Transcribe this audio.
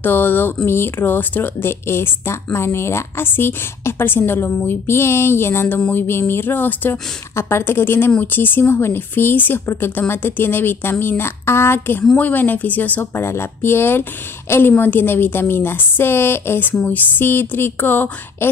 Todo mi rostro de esta manera, así esparciéndolo muy bien, llenando muy bien mi rostro. Aparte que tiene muchísimos beneficios porque el tomate tiene vitamina A, que es muy beneficioso para la piel, el limón tiene vitamina C, es muy cítrico, es